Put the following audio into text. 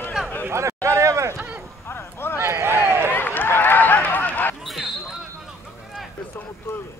Аре, карай, бе! Само той, бе.